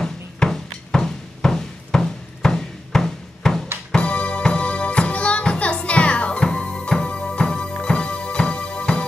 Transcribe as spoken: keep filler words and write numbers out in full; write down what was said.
Sing along with us now.